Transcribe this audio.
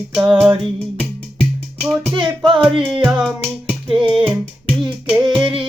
ভিখারি হতে পারি আমি প্রেম ভিখারি।